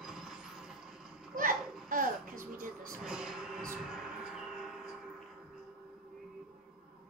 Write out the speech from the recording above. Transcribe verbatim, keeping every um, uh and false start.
What? Oh, because we did this earlier in this round.